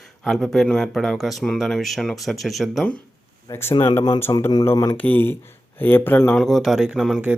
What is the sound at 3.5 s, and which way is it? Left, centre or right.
Speech, left.